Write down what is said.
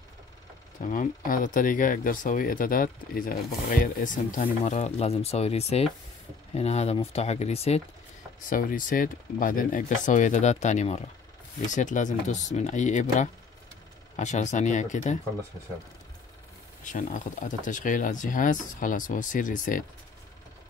تمام، هذا طريقة أقدر أسوي اعدادات. إذا أبغى أغير اسم تاني مرة لازم أسوي reset. هنا هذا مفتاح حق reset، سوي reset بعدين أقدر أسوي اعدادات تاني مرة. reset لازم تدوس من اي إبرة 10 ثانية كده خلص حساب عشان اخذ عدد تشغيل الجهاز. خلاص هو يصير reset.